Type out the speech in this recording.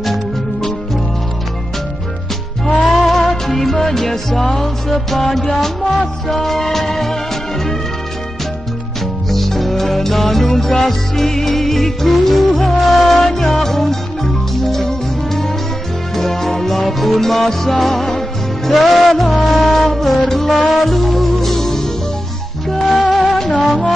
Lupa, hati menyesal sepanjang masa. Senandung kasihku hanya untukmu, walaupun masa telah berlalu. Kenangan.